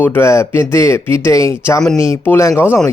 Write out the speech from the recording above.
အတွက်ပြင်သစ်၊ဗြိတိန်၊ဂျာမနီ၊ပိုလန်ခေါင်းဆောင်တွေ။